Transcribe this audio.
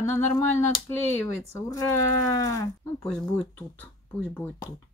Она нормально отклеивается. Ура! Ну, пусть будет тут. Пусть будет тут.